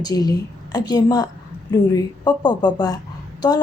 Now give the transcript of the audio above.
ကြည့်လျှင် အပြင်မှလူတွေပေါ့ပေါ့ပါးပါးသွား